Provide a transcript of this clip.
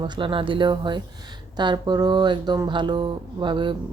মশলা না দিলেও হয়, তারপরও একদম ভালোভাবে।